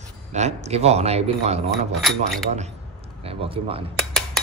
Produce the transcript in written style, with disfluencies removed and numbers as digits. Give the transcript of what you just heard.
Đấy, cái vỏ này bên ngoài của nó là vỏ kim loại này các bác này. Đấy, vỏ kim loại này.